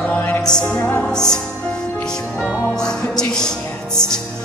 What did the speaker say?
Express, ich brauche dich jetzt.